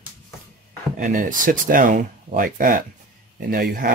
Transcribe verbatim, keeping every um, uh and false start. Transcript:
And then it sits down like that. And now you have